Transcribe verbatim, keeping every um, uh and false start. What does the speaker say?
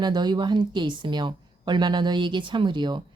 너희와 함께 있으며 얼마나 너희에게 참으리요.